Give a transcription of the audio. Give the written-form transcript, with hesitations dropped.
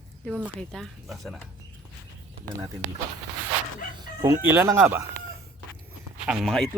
Di ba makita? Basa na. Tignan natin dito. Kung ilan na nga ba ang mga itlog.